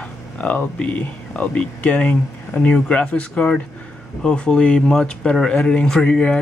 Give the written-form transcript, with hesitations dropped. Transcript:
I'll be getting a new graphics card. Hopefully much better editing for you guys.